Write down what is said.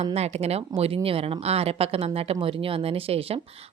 നന്നായിട്ടിങ്ങനെ മൊരിഞ്ഞ് വരണം. ആ അരപ്പൊക്കെ നന്നായിട്ട് മൊരിഞ്ഞ് വന്നതിന് ശേഷം.